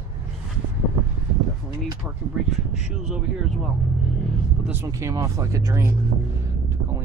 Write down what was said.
Definitely need parking brake shoes over here as well. But this one came off like a dream. Took only